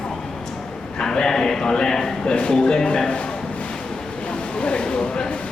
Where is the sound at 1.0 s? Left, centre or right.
Centre.